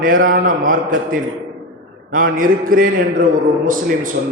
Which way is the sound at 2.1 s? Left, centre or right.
Right.